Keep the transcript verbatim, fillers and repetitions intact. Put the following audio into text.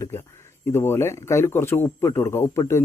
എടുക്കുക. ഇതുപോലെ കയ്യിൽ കുറച്ച് ഉപ്പിട്ട് കൊടുക്കുക. ഉപ്പിട്ട്.